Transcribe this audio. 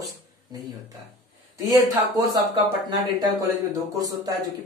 नहीं होता है। तो ये था कोर्स आपका। पटना डेंटल कॉलेज में दो कोर्स होता है जो कि।